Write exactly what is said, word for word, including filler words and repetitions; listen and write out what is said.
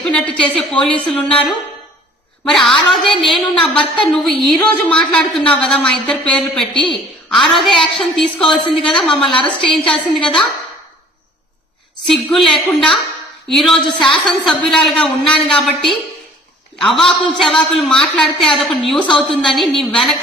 చెప్పినట్టు చేసే పోలీసులు ఉన్నారు. మరి ఆ రోజే నేను నా భర్త, నువ్వు ఈ రోజు మాట్లాడుతున్నావు కదా మా ఇద్దరు పేర్లు పెట్టి, ఆ రోజే యాక్షన్ తీసుకోవాల్సింది కదా, మమ్మల్ని అరెస్ట్ చేయించాల్సింది కదా. సిగ్గు లేకుండా ఈ రోజు శాసనసభ్యురాలుగా ఉన్నాను కాబట్టి అవాకులు చవాకులు మాట్లాడితే అదొక న్యూస్ అవుతుందని నీ వెనక.